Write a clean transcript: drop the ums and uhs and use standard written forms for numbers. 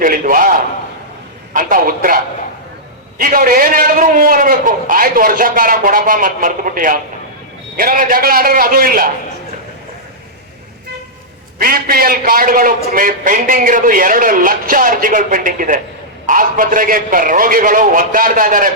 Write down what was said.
ಹೇಳಿದ್ವಾ ಅಂತ ಉತ್ತರ. ಈಗ ಅವ್ರು ಏನ್ ಹೇಳಿದ್ರು ಹ್ಞೂ ಅನ್ಬೇಕು. ಆಯ್ತು, ವರ್ಷಕಾರ ಕೊಡಪ್ಪ, ಮತ್ ಮರ್ತು ಬಿಟ್ಟಿಯ ಅಂತ. ಏನಾರ ಜಗಳ ಆಡಿದ್ರೆ ಅದು ಇಲ್ಲ. BPL ಕಾರ್ಡ್ಗಳು ಪೆಂಡಿಂಗ್ ಇರೋದು 2 ಲಕ್ಷ ಅರ್ಜಿಗಳು ಪೆಂಡಿಂಗ್ ಇದೆ. ಆಸ್ಪತ್ರೆಗೆ ರೋಗಿಗಳು ಒದ್ದಾಡ್ತಾ ಇದ್ದಾರೆ.